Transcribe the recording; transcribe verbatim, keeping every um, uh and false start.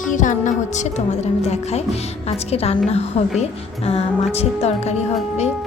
কি রান্না হচ্ছে তোমাদের আমি দেখাই। আজকে রান্না হবে মাছের তরকারি হবে।